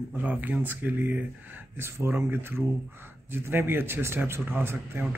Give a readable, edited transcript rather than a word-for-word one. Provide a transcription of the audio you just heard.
रावियंस के लिए इस फोरम के थ्रू जितने भी अच्छे स्टेप्स उठा सकते हैं।